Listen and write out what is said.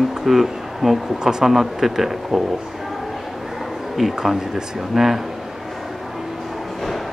クもこう重なってて、こういい感じですよね。